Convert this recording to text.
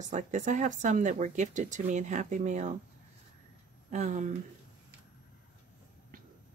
Like this. I have some that were gifted to me in Happy Mail.